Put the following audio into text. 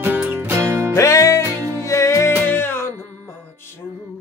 Hey, yeah, on the marching.